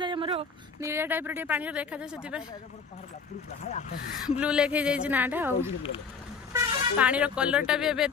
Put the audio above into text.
ଆମର ନୀଳିଆ ଟାଇପ୍ର ଟିକେ ପାଣିରେ ଦେଖାଯାଏ, ସେଥିପାଇଁ ବ୍ଲୁ ଲେକ୍ ହେଇଯାଇଛି ନାଁଟା। ଆଉ ପାଣିର କଲର୍ଟା ବି ଏବେ।